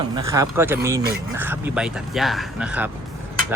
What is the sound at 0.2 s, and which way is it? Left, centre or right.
Speech, centre.